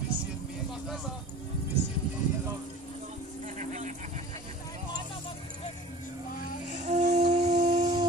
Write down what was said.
Bisschen mehr Elan. Bisschen mehr Elan.